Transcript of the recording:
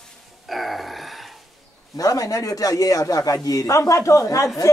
Ndalama inali yoti ayeyo ati akadyere. Bambo atola.